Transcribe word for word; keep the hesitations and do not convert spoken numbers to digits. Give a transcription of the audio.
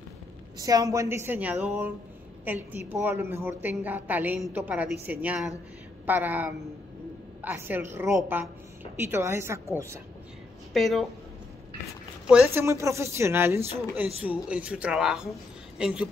Sea un buen diseñador, el tipo a lo mejor tenga talento para diseñar, para hacer ropa y todas esas cosas. Pero puede ser muy profesional en su, en su, en su trabajo, en su